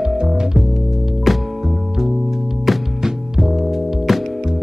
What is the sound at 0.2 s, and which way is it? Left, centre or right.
Music, centre.